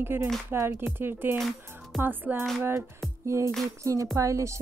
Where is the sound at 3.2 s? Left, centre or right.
Right.